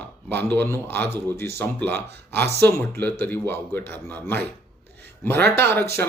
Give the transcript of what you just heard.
बांधवांनो आज रोजी संपला असं म्हटलं तरी वावगं ठरणार नाही. मराठा आरक्षण.